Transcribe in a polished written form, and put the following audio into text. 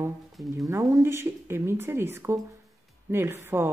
Quindi una 11 e mi inserisco nel foro.